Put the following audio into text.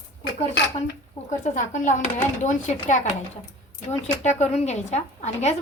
कुकरचं झाकण लावून घ्या आणि दोन शिट्ट्या काढायच्या. दोन शिट्ट्या करून घ्यायच्या आणि गॅस.